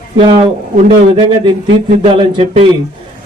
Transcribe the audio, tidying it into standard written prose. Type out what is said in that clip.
ఉండే విధంగా దీన్ని తీర్చిదిద్దాలని చెప్పి.